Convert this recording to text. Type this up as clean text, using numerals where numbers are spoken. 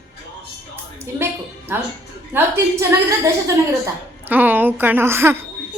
ತಿನ್ಬೇಕು ನಾವು. ನಾವು ತಿಂದು ಚೆನ್ನಾಗಿದ್ರೆ ದೇಶ ಚೆನ್ನಾಗಿರುತ್ತಾ? ಹ್ಞೂ ಕಣ.